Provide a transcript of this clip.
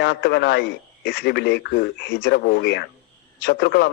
ത്തവനായി യസ്രിബിലേക്ക് ഹിജ്റ പോവുകയാണ്. ശത്രുക്കൾ.